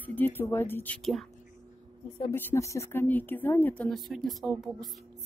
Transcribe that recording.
Сидеть у водички. Здесь обычно все скамейки заняты, но сегодня, слава богу,